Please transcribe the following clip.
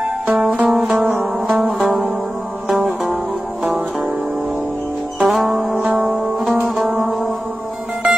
(no speech)